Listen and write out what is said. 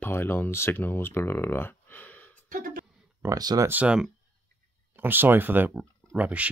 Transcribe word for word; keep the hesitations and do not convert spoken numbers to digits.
Pylons, signals, blah, blah, blah, blah. Right, so let's, um, I'm sorry for the rubbish.